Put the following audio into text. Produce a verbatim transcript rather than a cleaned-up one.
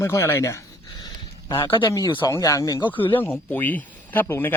ไม่ค่อยอะไรเนี่ย นะก็จะมีอยู่สองอย่างหนึ่งก็คือเรื่องของปุ๋ย ถ้าปลูกใน